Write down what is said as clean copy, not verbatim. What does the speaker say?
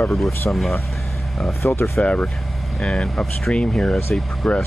Covered with some filter fabric, and upstream here as they progress.